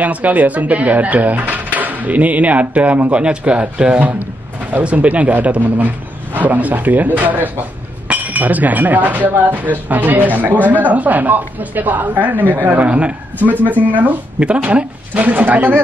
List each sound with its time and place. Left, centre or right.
0.0 s speech: right
13.7 s speech: right
14.4 s speech: right